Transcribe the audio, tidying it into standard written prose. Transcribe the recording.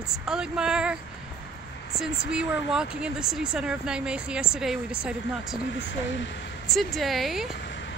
Alkmaar. Since we were walking in the city center of Nijmegen yesterday, we decided not to do the same today.